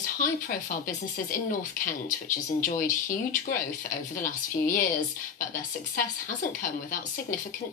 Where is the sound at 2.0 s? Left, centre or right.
Left.